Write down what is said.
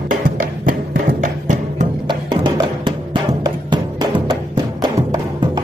(no speech)